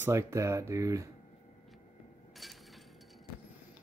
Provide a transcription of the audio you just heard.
Like that, dude.